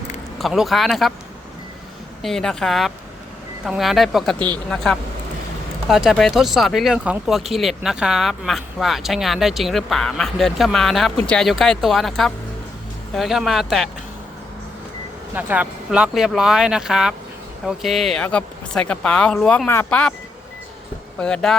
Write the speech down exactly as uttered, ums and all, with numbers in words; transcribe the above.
ของลูกค้านะครับ นี่นะครับ ทำงานได้ปกตินะครับ เราจะไปทดสอบในเรื่องของตัว keyless นะครับมาว่าใช้งานได้จริงหรือเปล่ามาเดินเข้ามานะครับกุญแจอยู่ใกล้ตัวนะครับ เดินเข้ามาแตะ นะครับล็อกเรียบร้อยนะครับ โอเคเอาก็ใส่กระเป๋าล้วงมาปั๊บ เปิดได้